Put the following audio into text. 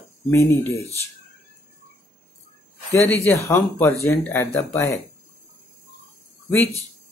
many days. There is a hump present at the back, which